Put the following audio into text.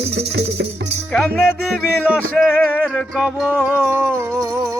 কেমনে দিবি লসের কবর?